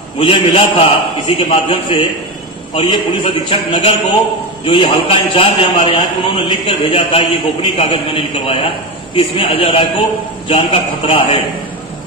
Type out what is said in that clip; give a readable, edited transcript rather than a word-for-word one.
मुझे मिला था किसी के माध्यम से, और ये पुलिस अधीक्षक नगर को, जो ये हल्का इंचार्ज है हमारे यहाँ, उन्होंने लिख कर भेजा था, ये गोपनीय कागज मैंने निकलवाया कि इसमें अजय राय को जान का खतरा है।